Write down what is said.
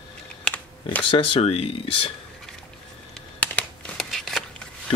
Accessories.